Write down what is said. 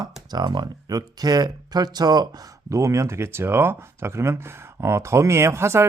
자, 한번 이렇게 펼쳐 놓으면 되겠죠. 자, 그러면 더미의 화살.